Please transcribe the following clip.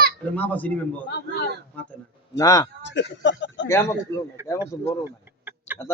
এটা মাপ আছে নি মেম্বার? মাতে না। না, কেমন কেমন তো বড় না।